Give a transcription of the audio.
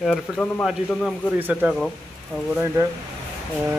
Air filter ഒന്ന് മാറ്റിയിട്ടൊന്ന് നമുക്ക് reset ആക്കണം. അതുപോലെ അതിന്റെ